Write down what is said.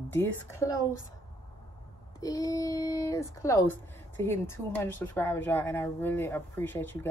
This close to hitting 200 subscribers, y'all, and I really appreciate you